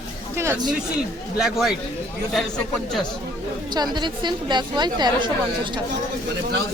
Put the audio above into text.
ঠিক আছে। Silk black white 1350। Chanderi silk black white 1350 টাকা।